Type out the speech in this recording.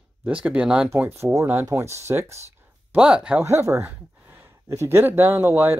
This could be a 9.4, 9.6. But, however, if you get it down in the light,